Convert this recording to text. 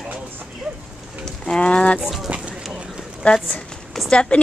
And that's Stephanie.